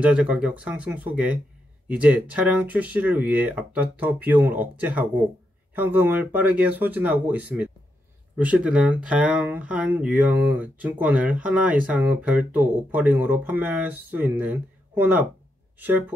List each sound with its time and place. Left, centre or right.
0.0 s speech: centre